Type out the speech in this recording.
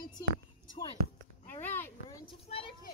19, 20. All right, we're into flutter kick.